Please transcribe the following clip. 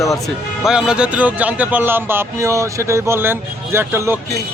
পারছি ভাই, আমরা যেটুকু জানতে পারলাম বা আপনিও সেটাই বললেন যে একটা লোক।